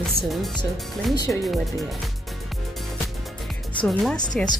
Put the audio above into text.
Soon, so let me show you what they are. So last year's